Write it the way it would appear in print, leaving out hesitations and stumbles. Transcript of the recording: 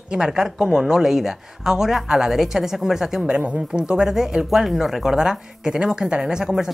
Y marcar como no leída. Ahora a la derecha de esa conversación veremos un punto verde, el cual nos recordará que tenemos que entrar en esa conversación.